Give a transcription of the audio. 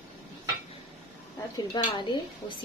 اقفل بقى عليه.